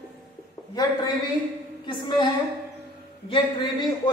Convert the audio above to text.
ये ट्री भी किसमें है? ये ट्री भी।